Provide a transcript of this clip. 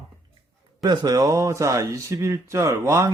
그래서요. 자, 21절 왕.